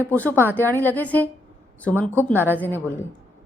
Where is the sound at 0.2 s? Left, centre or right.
Centre.